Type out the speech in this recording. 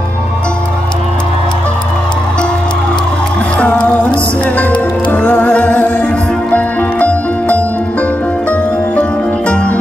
How to save a life.